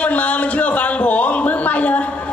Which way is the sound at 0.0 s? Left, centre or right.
Left.